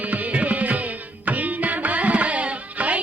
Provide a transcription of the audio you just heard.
விண்ணம.